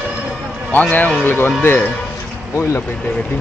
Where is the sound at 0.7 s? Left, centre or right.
Left.